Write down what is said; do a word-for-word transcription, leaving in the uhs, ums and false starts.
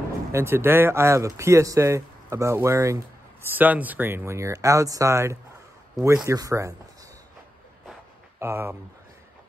And today I have a P S A about wearing sunscreen when you're outside with your friends. Um,